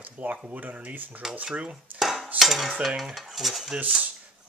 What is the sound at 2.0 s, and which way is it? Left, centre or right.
Dishes, centre.